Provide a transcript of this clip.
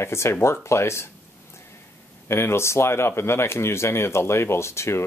I could say workplace, and it'll slide up, and then I can use any of the labels to